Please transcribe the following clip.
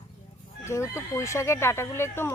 যেহেতু পুঁই শাকের ডাঁটাগুলো একটু